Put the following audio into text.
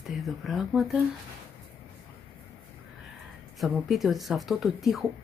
Εδώ πράγματα. Θα μου πείτε ότι σε αυτό το τοίχο.